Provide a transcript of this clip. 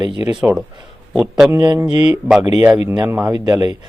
रिसोड, उत्तमचंदजी बागडिया विज्ञान महाविद्यालय.